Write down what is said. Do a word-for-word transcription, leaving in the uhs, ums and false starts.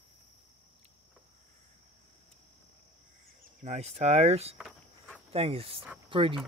Nice tires. Thing is pretty.